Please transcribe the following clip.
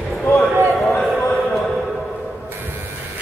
Стой! Стой, стой, стой.